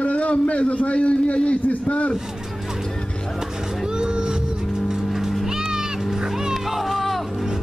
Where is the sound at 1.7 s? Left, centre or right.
Left.